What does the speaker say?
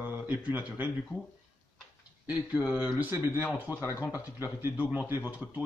Et plus naturel du coup. Et que le CBD, entre autres, a la grande particularité d'augmenter votre taux